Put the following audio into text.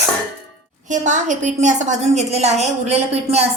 हे पहा, हे पीठ मी असं भाजून घेतलेलं आहे. उरलेलं पीठ मी असं.